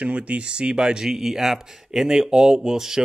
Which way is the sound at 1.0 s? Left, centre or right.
Centre.